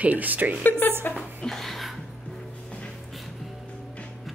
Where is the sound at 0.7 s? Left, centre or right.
Left.